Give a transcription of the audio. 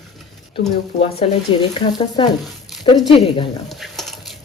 तुम्ही उपवासाला जिरे खात असाल तर जिरे घाला.